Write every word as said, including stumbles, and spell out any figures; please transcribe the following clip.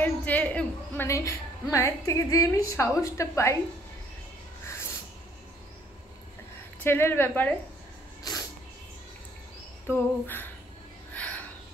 যে মানে মায়ের থেকে যে আমি সাহসটা পাই ছেলের ব্যাপারে, তো।